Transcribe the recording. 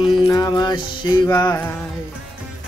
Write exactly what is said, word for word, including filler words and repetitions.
नमः शिवाय।